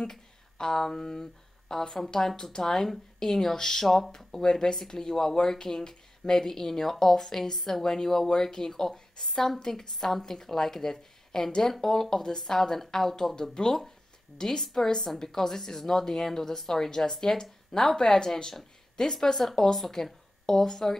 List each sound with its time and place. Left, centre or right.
0.0 s speech: centre